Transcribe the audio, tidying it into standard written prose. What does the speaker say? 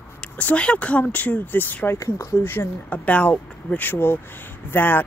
So I have come to this strike conclusion about ritual that